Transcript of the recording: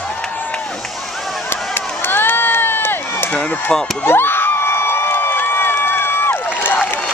Trying to pop the balloon.